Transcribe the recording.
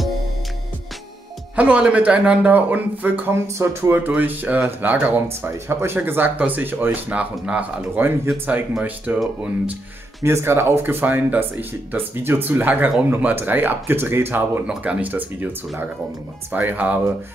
Hallo alle miteinander und willkommen zur Tour durch Lagerraum 2. Ich habe euch ja gesagt, dass ich euch nach und nach alle Räume hier zeigen möchte und mir ist gerade aufgefallen, dass ich das Video zu Lagerraum Nummer 3 abgedreht habe und noch gar nicht das Video zu Lagerraum Nummer 2 habe.